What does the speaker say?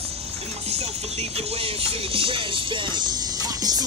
And myself will leave your ass in the trash bag.